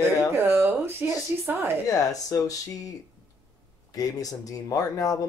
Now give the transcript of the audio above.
There you go. She saw it. Yeah, so she gave me some Dean Martin albums.